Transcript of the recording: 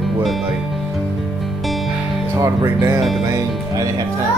What, like, it's hard to break down because I didn't have time.